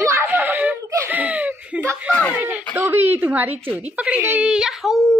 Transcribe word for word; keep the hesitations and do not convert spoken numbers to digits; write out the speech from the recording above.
तो भी तुम्हारी चोरी पकड़ी गई। याहू।